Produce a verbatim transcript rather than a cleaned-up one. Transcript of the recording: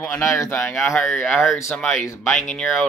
Another thing, I heard I heard somebody's banging your old.